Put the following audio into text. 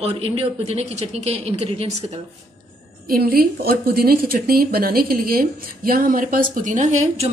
और इमली और पुदीने की चटनी के इंग्रेडिएंट्स की तरफ। इमली और पुदीने की चटनी बनाने के लिए यहाँ हमारे पास पुदीना है जो।